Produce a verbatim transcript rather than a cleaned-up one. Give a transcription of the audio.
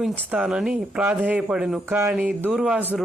గౌరవించుతానని ప్రాధేయపడెను. కాని దూర్వాసురుడు.